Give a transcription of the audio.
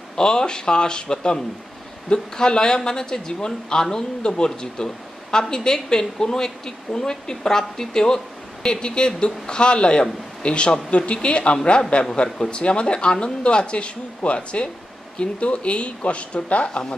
অশাশ্বতম। দুঃখালয়ম মানে হচ্ছে জীবন আনন্দ বর্জিত। আপনি দেখবেন কোনো একটি প্রাপ্তিতেও এটিকে দুঃখালয়ম এই শব্দটিকে আমরা ব্যবহার করছি। আমাদের আনন্দ আছে, সুখও আছে, কিন্তু এই কষ্টটা আমাদের।